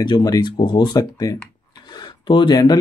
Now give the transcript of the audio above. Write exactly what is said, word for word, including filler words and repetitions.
जो मरीज को हो सकते हैं। तो जनरली।